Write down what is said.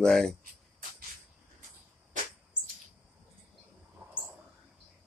Bye.